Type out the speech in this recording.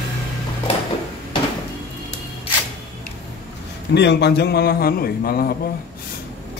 Ini yang panjang malah anu malah apa?